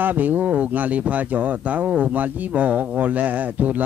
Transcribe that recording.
ꓐꓰ ꓳ ꓥ ꓡꓲ ꓒ ꓚꓳ ꓔ ꓳ ꓟ ꓡꓲ ꓐꓳ ꓖꓳ ꓡꓯ ꓕꓴ ꓡ